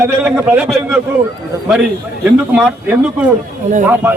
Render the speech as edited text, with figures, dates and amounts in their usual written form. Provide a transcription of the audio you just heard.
అదేవిధంగా ప్రజాప్రతినిధులకు మరి ఎందుకు?